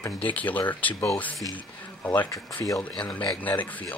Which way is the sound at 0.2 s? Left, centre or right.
Centre.